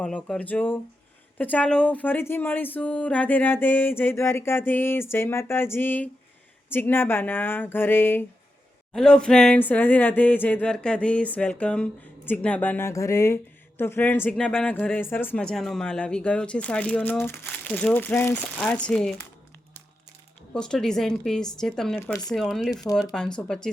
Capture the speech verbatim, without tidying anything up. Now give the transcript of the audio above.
Follow કરજો. તો ચાલો, ફરીથી મળીશું. રાધે રાધે, જય દ્વારિકાધીશ, જય માતાજી. જિજ્ઞાબાના ઘરે. હેલો ફ્રેન્ડ્સ, રાધે રાધે, જય દ્વારકાધીશ, welcome જિજ્ઞાબાના ઘરે. તો ફ્રેન્ડ્સ, જિજ્ઞાબાના ઘરે સરસ મજાનો માલ આવી ગયો છે સાડીઓનો. તો જો ફ્રેન્ડ્સ, આ છે poster design piece, જે તમને પડશે ઓનલી ફોર પાંચસો પચીસ.